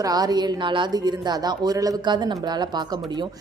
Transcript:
ஒரு 6-7 நாளாவது இருந்தால் தான் ஓரளவுக்காவது நம்மளால் பார்க்க முடியும்.